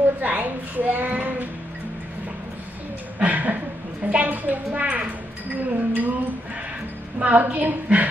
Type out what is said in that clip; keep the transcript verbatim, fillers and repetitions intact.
转一圈，三千万。嗯，毛巾。